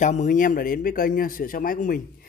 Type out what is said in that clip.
Chào mừng anh em đã đến với kênh sửa xe máy của mình.